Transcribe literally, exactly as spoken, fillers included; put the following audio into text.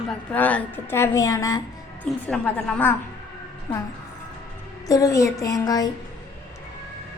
பார்க்கலாம். அதுக்கு தேவையான திங்ஸ்லாம் பார்த்துடலாமா? வாங்க. துருவிய தேங்காய்.